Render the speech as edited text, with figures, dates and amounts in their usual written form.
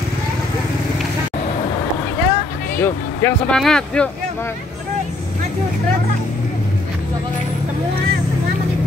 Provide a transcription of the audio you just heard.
Yuk, yang semangat, yuk. Semangat. Maju terus. Semua.